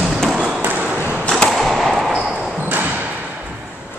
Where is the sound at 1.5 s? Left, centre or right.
Centre.